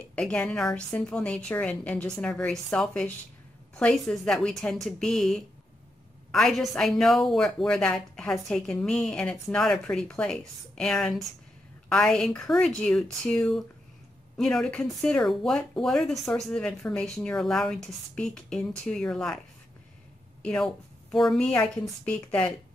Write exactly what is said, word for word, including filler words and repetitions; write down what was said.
Again, in our sinful nature and, and just in our very selfish places that we tend to be, I just, I know where, where that has taken me, and it's not a pretty place. And I encourage you to, you know, to consider what, what are the sources of information you're allowing to speak into your life. You know, for me, I can speak that